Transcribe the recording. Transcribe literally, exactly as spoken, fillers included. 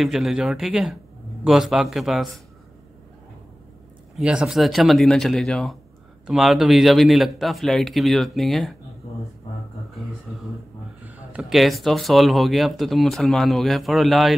चले जाओ, ठीक है, गौस पाक के पास, या सबसे अच्छा मदीना चले जाओ। तुम्हारा तो वीज़ा भी नहीं लगता, फ्लाइट की भी ज़रूरत नहीं है। गौस पाक का केस है, गौस पाक के पास। तो केस तो अब सॉल्व हो गया, अब तो तुम मुसलमान हो गए। पढ़ो ला।